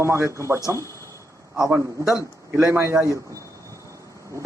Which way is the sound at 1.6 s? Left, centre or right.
Right.